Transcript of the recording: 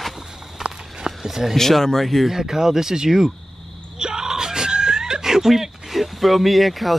Is that him? You shot him right here. Yeah, Kyle, this is you. Bro, me and Kyle